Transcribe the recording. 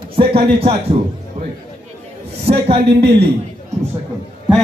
Sekundi 3. Sekondi 2. 2 seconds.